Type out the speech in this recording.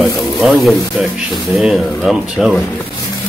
Like a lung infection, man, I'm telling you.